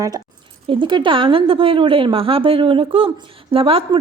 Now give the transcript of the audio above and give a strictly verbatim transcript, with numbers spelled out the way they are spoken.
ఎందుకంటే ఆనంద భైరవుడైన మహాభైరవునకు నవాత్ముడు.